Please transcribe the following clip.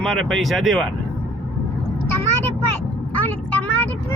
તમારે પૈસા દેવાના. તમારે અને તમારે.